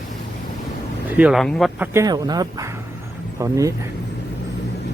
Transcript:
ที่หลังวัดพระแก้วนะครับ ตอนนี้